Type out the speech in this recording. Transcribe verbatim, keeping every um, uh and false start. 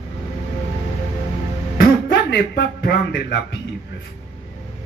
Pourquoi ne pas prendre la Bible?